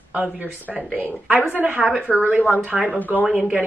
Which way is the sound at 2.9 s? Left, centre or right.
Left.